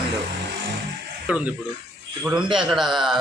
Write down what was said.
లేవు. ఎక్కడ ఉంది ఇప్పుడు? ఇప్పుడు ఉండి అక్కడ.